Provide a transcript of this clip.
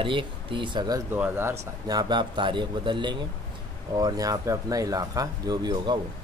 तारीख 30 अगस्त 2007, यहाँ पे आप तारीख बदल लेंगे और यहाँ पे अपना इलाका जो भी होगा वो।